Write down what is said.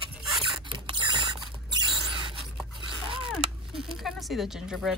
You can kind of see the gingerbread.